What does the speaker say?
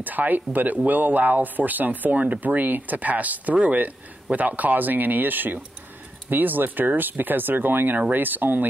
Tight, but it will allow for some foreign debris to pass through it without causing any issue. These lifters, because they're going in a race-only